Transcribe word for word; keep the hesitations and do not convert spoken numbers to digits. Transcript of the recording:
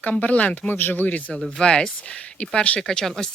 Камберленд ми вже вирізали весь. І перший качан, ось.